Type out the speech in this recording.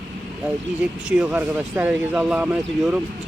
Yani diyecek bir şey yok arkadaşlar. Herkese Allah'a emanet ediyorum.